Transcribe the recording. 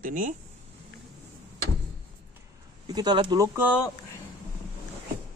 Ini. Kita lihat dulu ke.